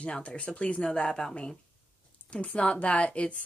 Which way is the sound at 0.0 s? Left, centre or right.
Left.